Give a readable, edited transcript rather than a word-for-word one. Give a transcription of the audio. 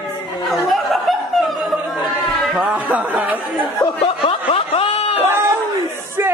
Holy shit!